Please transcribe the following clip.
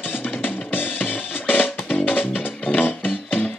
(no speech)